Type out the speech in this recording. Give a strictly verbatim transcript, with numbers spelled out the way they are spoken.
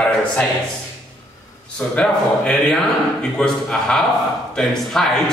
Parallel sides. So therefore, area equals to a half times height.